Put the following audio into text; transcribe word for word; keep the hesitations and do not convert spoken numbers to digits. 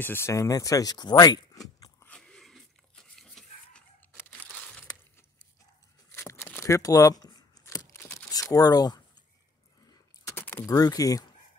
The same. It tastes great. Piplup, Squirtle, Grookey.